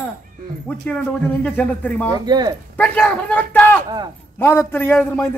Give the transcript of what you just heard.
உச்சியில் என்ற உச்சியில் எங்கே சென்றது தெரியுமா? பெண்களாக பிறந்துவிட்டால் மாதத்தில் 7 திரும்ப.